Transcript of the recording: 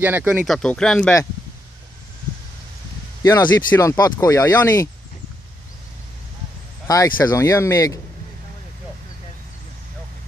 Legyenek önitatók rendbe. Jön az Y, patkolja a Jani. High szezon jön még.